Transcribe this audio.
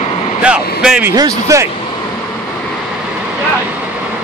Now, baby, here's the thing. Yeah.